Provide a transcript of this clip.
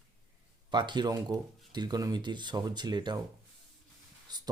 পাখির অঙ্ক ত্রিকোণমিতির সহজ ছিল এটাও।